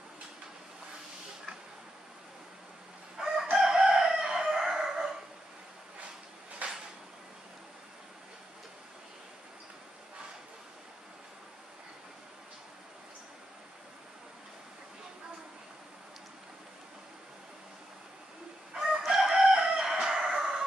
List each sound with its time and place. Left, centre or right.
3.2 s chicken: centre
6.6 s a sound: right
18.7 s crowing: centre